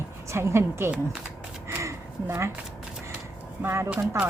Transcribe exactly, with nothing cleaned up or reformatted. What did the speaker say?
ใช้เงินเก่ง นะ มาดูกันต่อ